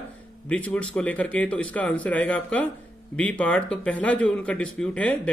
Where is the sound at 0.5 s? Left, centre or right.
Centre.